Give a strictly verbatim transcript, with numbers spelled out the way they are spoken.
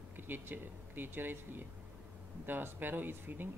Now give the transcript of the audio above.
Creature creature है इसलिए। The sparrow is feeding.